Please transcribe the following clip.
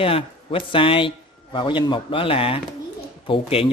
website vào cái danh mục đó là phụ kiện.